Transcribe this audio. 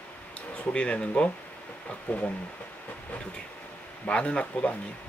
소리 내는 거, 악보 보는 거 두 개. 많은 악보도 아니에요.